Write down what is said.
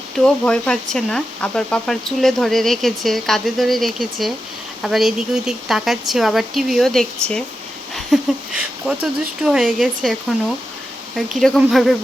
একটুও ভয় পাচ্ছে না। আবার পাপার চুলে ধরে রেখেছে, কাঁধে ধরে রেখেছে, আবার এদিকে ওইদিক তাকাচ্ছে, আবার টিভিও দেখছে। কত দুষ্টু হয়ে গেছে এখনও, কীরকমভাবে।